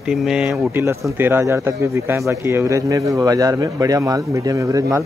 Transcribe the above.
में ऊटी लहसुन 13,000 तक भी बिका है। बाकी एवरेज में भी बाजार में बढ़िया माल, मीडियम एवरेज माल।